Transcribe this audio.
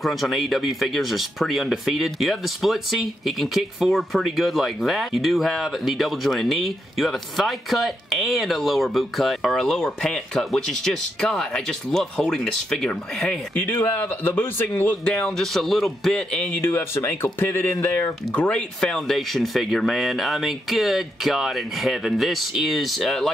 Crunch on AEW figures is pretty undefeated. You have the splitsy. He can kick forward pretty good like that. You do have the double jointed knee. You have a thigh cut and a lower boot cut, or a lower pant cut, which is just, God, I just love holding this figure in my hand. You do have the boots that can look down just a little bit, and you do have some ankle pivot in there. Great foundation figure, man. I mean, good God in heaven. This is, like